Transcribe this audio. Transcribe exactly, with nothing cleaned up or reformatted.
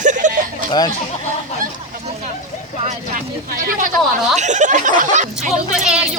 ไป พี่จะกอดเหรอ ชมตัวเองอยู่.